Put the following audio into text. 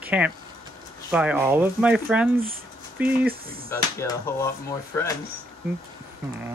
Can't buy all of my friends these. You're about to get a whole lot more friends.